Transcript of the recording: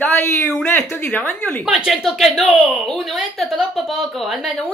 Dai un etto di ragnoli! Ma certo che no! Un etto è troppo poco, almeno un